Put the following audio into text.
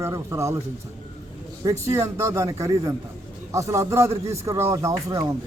గారు ఒకసారి ఆలోచించాలి. ఫ్లెక్సీ ఎంత, దాని ఖరీదు ఎంత, అసలు అర్ధరాత్రి తీసుకురావాల్సిన అవసరం ఏముంది?